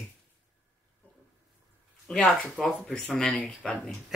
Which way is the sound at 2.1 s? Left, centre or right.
Centre.